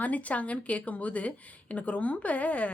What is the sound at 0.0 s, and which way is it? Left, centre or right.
A woman's voice, left.